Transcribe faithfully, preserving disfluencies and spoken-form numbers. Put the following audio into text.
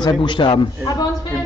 Zwei Buchstaben. Aber uns fehlen.